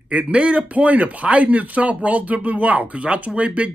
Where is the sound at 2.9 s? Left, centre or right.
Right.